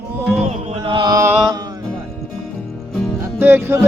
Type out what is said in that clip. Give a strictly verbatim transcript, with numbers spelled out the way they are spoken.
মোহনা দেখবে।